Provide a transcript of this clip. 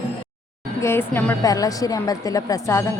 Guys, നമ്മൾ പെരളശ്ശേരി അമ്പലത്തിലെ പ്രസാദം.